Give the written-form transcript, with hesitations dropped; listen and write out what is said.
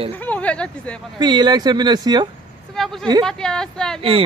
Move your dirty self. Feel like say me no see you. So me push up body aside.